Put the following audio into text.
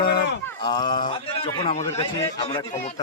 যখন আমাদের কাছে আমরা খবরটা।